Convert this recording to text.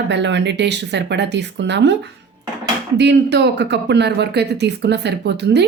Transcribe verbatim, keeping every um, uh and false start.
బెల్లం అండి, టేస్ట్ సరిపడా తీసుకుందాము. దీంతో ఒక కప్పున్నర వరకు అయితే తీసుకున్నా సరిపోతుంది.